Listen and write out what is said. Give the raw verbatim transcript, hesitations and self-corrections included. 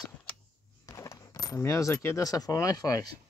Pelo menos aqui é dessa forma nós faz.